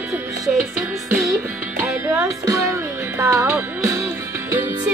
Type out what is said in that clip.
Chasing sleep, everyone's worried about me. Into